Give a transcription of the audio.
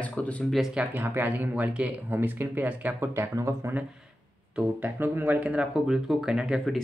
इसको तो सिंपली इसके आप यहाँ पे आ जाएंगे मोबाइल के होम स्क्रीन पे। इसके आपको टेक्नो का फ़ोन है तो टेक्नो के मोबाइल के अंदर आपको ब्लूटूथ को कनेक्ट या फिर।